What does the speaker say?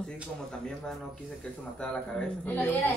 Sí, como también va, no quise que él se matara la cabeza.